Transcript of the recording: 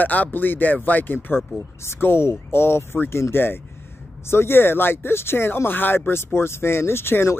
I bleed that Viking purple, Skol, all freaking day. So yeah, like this channel, I'm a hybrid sports fan. This channel